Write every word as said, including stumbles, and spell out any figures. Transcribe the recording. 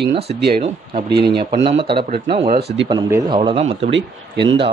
சித்தி ஆகிடும். அப்படி நீங்கள் பண்ணாமல் தடைப்பட்டுட்டுனா உங்களால் சித்தி பண்ண முடியாது, அவ்வளோதான். மற்றபடி எந்த.